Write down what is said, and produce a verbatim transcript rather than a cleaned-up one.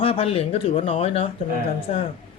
ห้าพันเหรียญก็ถือว่าน้อยเนาะจำนวนการสร้าง